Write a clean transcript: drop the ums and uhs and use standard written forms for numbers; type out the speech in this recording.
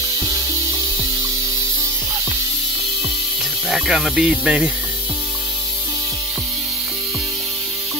Get it back on the bead, maybe.